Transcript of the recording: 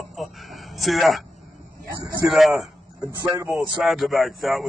See that? See the inflatable Santa back? That